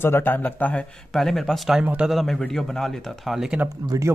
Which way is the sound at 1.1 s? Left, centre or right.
Centre.